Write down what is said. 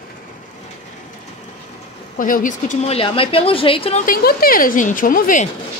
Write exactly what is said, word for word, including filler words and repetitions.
Correu o risco de molhar, mas pelo jeito não tem goteira, gente. Vamos ver.